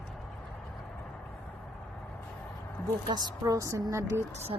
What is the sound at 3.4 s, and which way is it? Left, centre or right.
Speech, right.